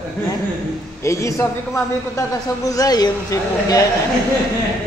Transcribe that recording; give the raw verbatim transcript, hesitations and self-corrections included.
Né? Ele disse só fica mais bem quando tá com essa blusa aí, eu não sei porquê, né?